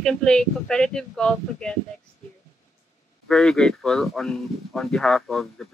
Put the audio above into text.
Can play competitive golf again next year. Very grateful on behalf of the